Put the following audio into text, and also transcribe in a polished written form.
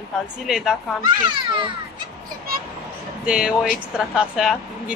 A zilei, dacă am chef de o extra cafea.